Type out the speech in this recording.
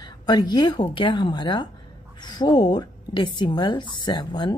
और ये हो गया हमारा 4.7।